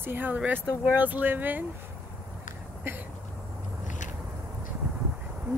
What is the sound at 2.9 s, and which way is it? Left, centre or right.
Speech, right.